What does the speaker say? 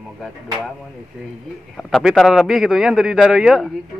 Mogat dua mun istri hiji. Tapi tara lebih kitu nya teu di dareuyeut. Gitu.